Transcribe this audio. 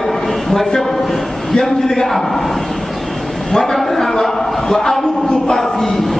Mooy fekk yem ci li nga am. Moo tax danaan wax wa aghuddu tarfi.